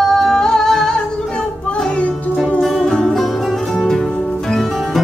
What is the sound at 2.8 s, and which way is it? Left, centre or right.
Music, centre.